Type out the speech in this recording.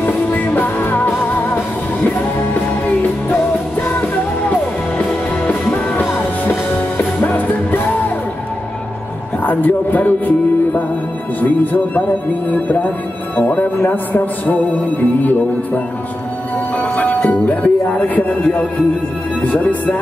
Má. Je to dano, máš ten dar. Anděl perutí má, zvířel barevný prach, onem nastav svou bílou tvář. V nebi archandělky, k zemi.